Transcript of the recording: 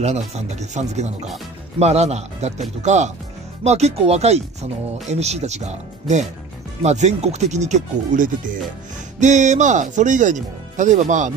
ラナさんだけさん付けなのか、まあラナだったりとか、まあ結構若いその MC たちがね、まあ全国的に結構売れてて、で、まあそれ以外にも、例えばまあ